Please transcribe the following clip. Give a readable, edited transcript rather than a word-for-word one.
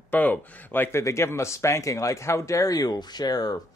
Boom. Like they give him a spanking, like, how dare you share